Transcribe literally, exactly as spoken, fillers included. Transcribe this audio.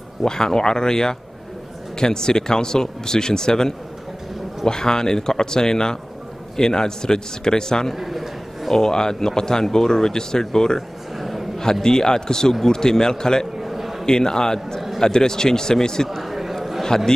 Waxaan u cararayaa Kent City Council position seven. Waxaan idinka codsanaynaa in aad isregister garaysaan oo aad noqotaan voter, registered voter. Haddii aad ka soo guurtay meel kale, in aad address change samaysid. Haddii.